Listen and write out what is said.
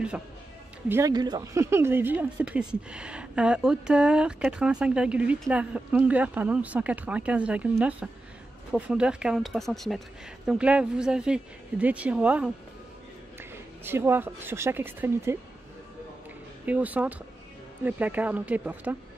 20. Virgule 20. Vous avez vu, hein, c'est précis. Hauteur 85,8, la longueur pardon 195,9, profondeur 43 cm. Donc là vous avez des tiroirs, tiroirs sur chaque extrémité et au centre le placard, donc les portes. Hein.